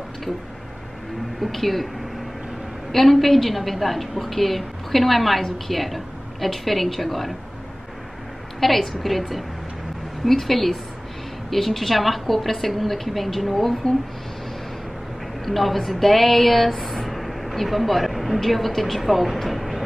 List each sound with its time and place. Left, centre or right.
1.4 s a woman's voice: centre
2.9 s a woman's voice: centre
8.5 s a woman's voice: centre
10.2 s a woman's voice: centre
15.4 s speech: centre